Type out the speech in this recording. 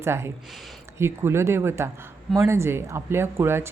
आहे. ही कुलदेवता म्हणजे आपल्या कुळाची.